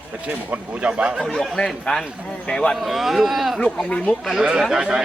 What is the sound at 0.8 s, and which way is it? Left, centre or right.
Speech, right.